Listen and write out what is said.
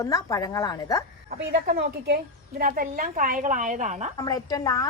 പഴങ്ങളാണിത്. അപ്പൊ ഇതൊക്കെ നോക്കിക്കേ, ഇതിനകത്തെല്ലാം കായകളായതാണ്. നമ്മൾ ഏറ്റവും